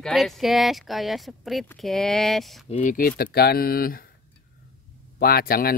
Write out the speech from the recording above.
Sprite guys, kaya Sprite guys. Iki tekan pajangan.